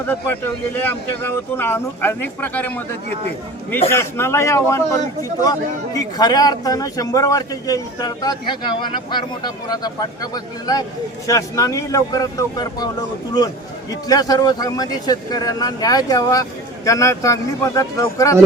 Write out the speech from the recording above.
मदत पाठवलेली आहे. आमच्या गावातून अनेक प्रकारे मदत येते. मी शासनालाही आवाहन करू इच्छितो की खऱ्या अर्थानं 100 वर्षाचे विचारतात ह्या गावांना फार मोठा पुराचा फटका बसलेला आहे. शासनाने लवकरात लवकर पावलं उचलून इथल्या सर्वसामान्य शेतकऱ्यांना न्याय द्यावा, त्यांना चांगली मदत लवकरात.